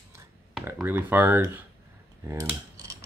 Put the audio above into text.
That really fires, and